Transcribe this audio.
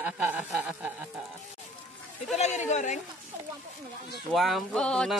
Itu lagi digoreng. Suampuk.